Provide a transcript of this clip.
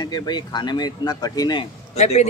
कि भाई खाने में इतना कठिन है तो।